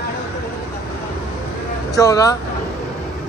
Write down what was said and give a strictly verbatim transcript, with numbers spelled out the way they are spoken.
चौदह।